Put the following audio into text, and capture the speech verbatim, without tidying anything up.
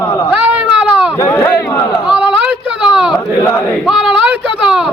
జై మాల, జై మాల, మాలల ఐక్యత, మాలల ఐక్యత.